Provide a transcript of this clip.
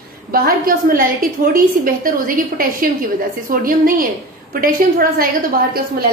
बाहर की ऑस्मोलैलिटी थोड़ी सी बेहतर हो जाएगी पोटेशियम की वजह से, सोडियम नहीं है, पोटेशियम थोड़ा सा आएगा तो बाहर की ऑस्मोलैलिटी।